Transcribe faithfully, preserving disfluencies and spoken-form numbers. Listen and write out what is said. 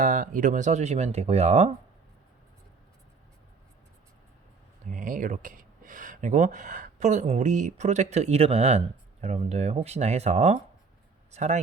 이름을 써주시면 되고요. 네, 이렇게. 그리고 프로, 우리 프로젝트 이름은 여러분들 혹시나 해서 살아.